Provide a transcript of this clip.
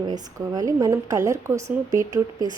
వేసుకోవాలి. మనం కలర్ కోసము బీట్రూట్ పీస్.